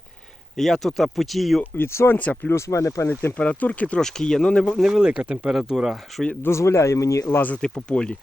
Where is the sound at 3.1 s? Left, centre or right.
Left.